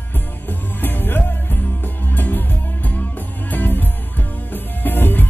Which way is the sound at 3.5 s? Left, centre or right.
Left.